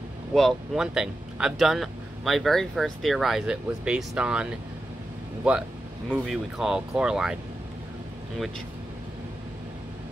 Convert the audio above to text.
Well, one thing, I've done my very first Theorize It was based on what movie we call Coraline, which